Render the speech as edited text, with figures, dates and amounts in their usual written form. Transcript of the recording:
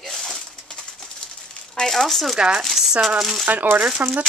I also got an order from the